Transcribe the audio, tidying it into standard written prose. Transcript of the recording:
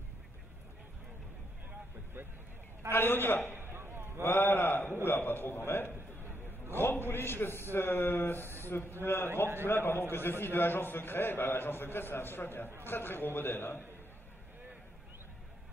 Allez, on y va. Voilà. Oula, pas trop quand même. Grande pouliche que ce poulain, grand poulain, pardon, que ce fils de Agent Secret. Bah, Agent Secret, c'est un cheval qui est un très très gros modèle. Hein.